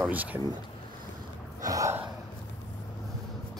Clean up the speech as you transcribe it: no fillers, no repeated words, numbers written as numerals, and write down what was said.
I'm just kidding.